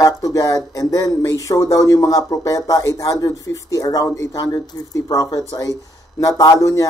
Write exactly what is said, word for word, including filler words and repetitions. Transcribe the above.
Back to God. And then may showdown yung mga propeta, eight hundred fifty, around eight hundred fifty prophets ay natalo niya.